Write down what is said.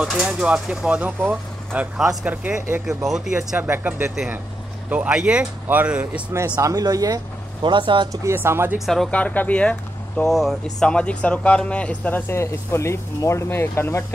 होते हैं जो आपके पौधों को खास करके एक बहुत ही अच्छा बैकअप देते हैं। तो आइए और इसमें शामिल होइए। थोड़ा सा चूँकि ये सामाजिक सरोकार का भी है, तो इस सामाजिक सरोकार में इस तरह से इसको लीफ मोल्ड में कन्वर्ट।